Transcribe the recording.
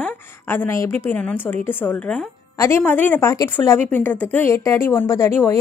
அதை நான் எப்படி பின்னணும்னு சொல்லிட்டு சொல்கிறேன். அதே மாதிரி இந்த பாக்கெட் ஃபுல்லாகவே பின்னுறதுக்கு 8 அடி 9 அடி ஒயர்.